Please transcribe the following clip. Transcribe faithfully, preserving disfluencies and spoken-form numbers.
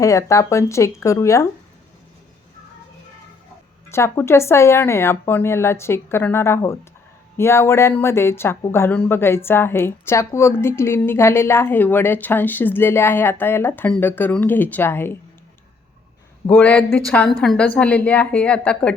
आता आपण चेक करूया. चाकूच्या साहाय्याने आपण याला चेक करणार आहोत. या वड्यांमध्ये चाकू घालून बघायचा आहे. चाकू अगदी क्लीन निघालेला आहे. वड्या छान शिजलेल्या आहे. आता याला थंड करून घ्यायच्या आहे. गोळे अगदी छान थंड झालेले आहे. आता कट.